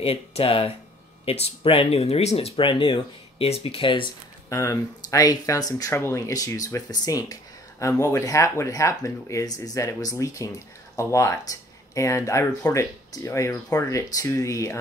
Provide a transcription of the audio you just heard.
It's brand new, and the reason it's brand new is because I found some troubling issues with the sink. What had happened is that it was leaking a lot, and I reported it to the